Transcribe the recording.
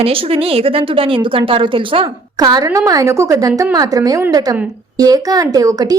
గణేశుడిని ఏకదంతుడని ఎందుకంటారో తెలుసా? కారణం ఆయనకు ఒక దంతం మాత్రమే ఉండటం. ఏక అంటే ఒకటి,